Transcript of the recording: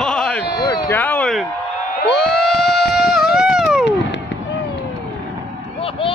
We're going. Woo!